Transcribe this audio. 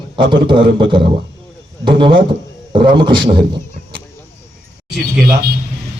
आपण प्रारंभ करावा. धन्यवाद. रामकृष्ण हरी. केला.